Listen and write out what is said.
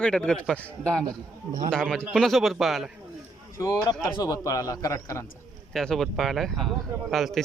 गटात गटपास? 10 मध्ये. 10 मध्ये. कुणासोबत पळाला? तो रफ्तार सोबत पळाला, कराडकरांचा. त्यासोबत पळाला. हा. चालते.